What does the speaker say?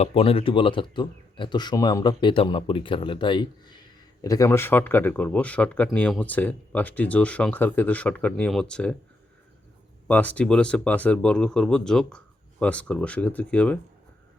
15টি বলা থাকতো, এত সময় আমরা পেতাম না পরীক্ষার হলে। তাই এটাকে আমরা শর্টকাটে করব। শর্টকাট নিয়ম হচ্ছে, পাঁচটি জোড় সংখ্যার ক্ষেত্রে শর্টকাট নিয়ম হচ্ছে, পাঁচটি বলেছে পাঁচের বর্গ করব যোগ পাঁচ করব, সেক্ষেত্রে কী হবে?